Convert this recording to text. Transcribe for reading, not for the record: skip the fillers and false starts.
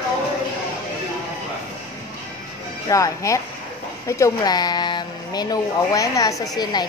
Rồi hết. Nói chung là menu ở quán Sashin này.